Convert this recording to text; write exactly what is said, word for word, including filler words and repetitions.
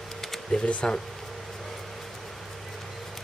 レベルさん。